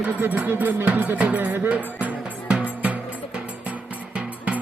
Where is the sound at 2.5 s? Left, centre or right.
Centre.